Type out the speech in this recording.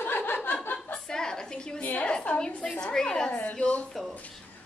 Sad. I think you were sad. Can you please read us your thought?